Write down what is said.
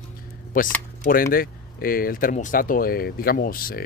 Pues por ende, el termostato, digamos,